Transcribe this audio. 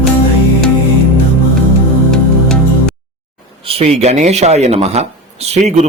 ஸ்ரீ கணேசாய நமஹ. ஸ்ரீ குரு.